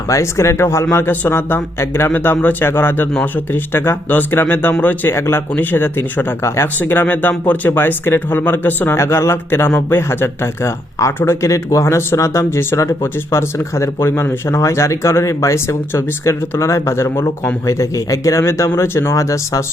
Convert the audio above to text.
22 ক্যারেটের হলমার্কের সোনার দাম 1 গ্রামের দাম রয়েছে 11,930 টাকা। 10 গ্রামের দাম রয়েছে 1,19,300 টাকা। 100 গ্রামের দাম পড়ছে 22 ক্যারেট হলমার্কের সোনা 11,93,000 টাকা। 18 ক্যারেট গহনার সোনার দাম, যে সোনাটি 25% খাদের পরিমাণ মেশানো হয়, যার কারণে 22 এবং 24 ক্যারেটের তুলনায় বাজার মূল্য কম হয়ে থাকে। 1 গ্রামের দাম রয়েছে 9,700।